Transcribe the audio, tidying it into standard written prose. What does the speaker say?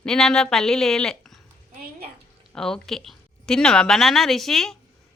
నేను అందులో పల్లీలు వేయలే. ఓకే, తిన్నావా బనానా రిషి?